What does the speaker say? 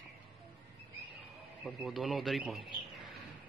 और वो दोनों उधर ही पहुंच गए।